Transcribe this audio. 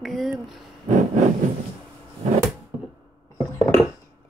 Good.